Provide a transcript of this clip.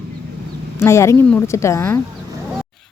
நான் இறங்கி முடிச்சிட்டேன்.